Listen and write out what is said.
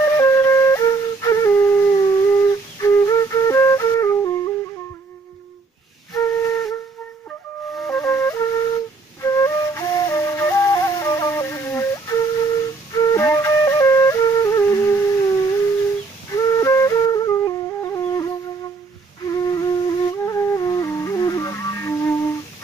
(no speech)